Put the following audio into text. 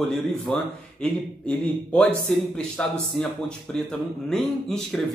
Goleiro Ivan, ele pode ser emprestado sim, a Ponte Preta nem inscreveu.